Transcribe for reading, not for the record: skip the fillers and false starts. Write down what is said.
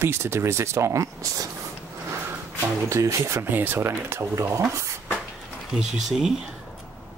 Piece de resistance. I will do here from here so I don't get told off. As you see.